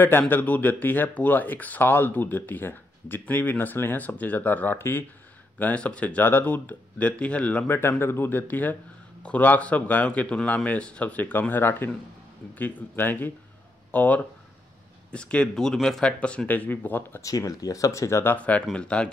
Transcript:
Time तक दूध देती है, पूरा एक साल दूध देती है। जितनी भी नस्लें हैं सबसे ज़्यादा राठी गायें सबसे ज़्यादा दूध देती है, लंबे टाइम तक दूध देती है। खुराक सब गायों की तुलना में सबसे कम है राठी की गाय की, और इसके दूध में फैट परसेंटेज भी बहुत अच्छी मिलती है, सबसे ज़्यादा फैट मिलता है।